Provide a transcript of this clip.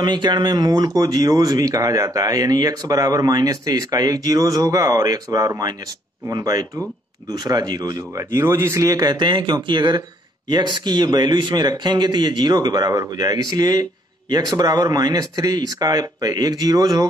समीकरण में मूल को जीरोज भी कहा जाता है, यानी x बराबर -3 इसका एक जीरोज होगा और x बराबर -1/2 दूसरा जीरोज होगा। जीरोज इसलिए कहते हैं क्योंकि अगर x की ये वैल्यू इसमें रखेंगे तो ये जीरो के बराबर हो जाएगी, इसलिए x बराबर -3 इसका एक जीरोज होगा।